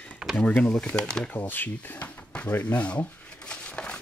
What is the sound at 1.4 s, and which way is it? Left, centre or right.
Speech, left.